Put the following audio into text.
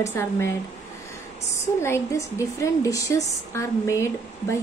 Are made. So like this, different dishes are made by.